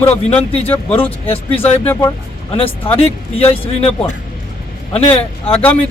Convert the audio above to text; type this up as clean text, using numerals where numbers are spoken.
વિનંતી છે ભરૂચ એસપી સાહેબને પણ અને સ્થાનિક પીઆઈ શ્રીને પણ, અને આગામી.